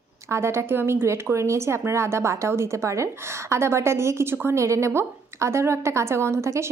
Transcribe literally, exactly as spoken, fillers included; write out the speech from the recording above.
আদাটাকেও আমি গ্রেট করে নিয়েছি, আপনারা আদা বাটাও দিতে পারেন। আদা বাটা দিয়ে কিছুক্ষণ নেড়ে নেব। আদারও একটা কাঁচা গন্ধ থাকে।